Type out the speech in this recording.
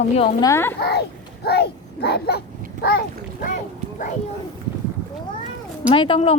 หยงนะ เฮ้ยเฮ้ยไปไปไปไปไป ไม่ต้องลง